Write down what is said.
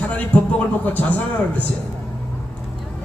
차라리 법복을 벗고 자살하라 그랬어요.